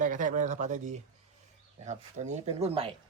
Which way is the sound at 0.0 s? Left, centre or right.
Right.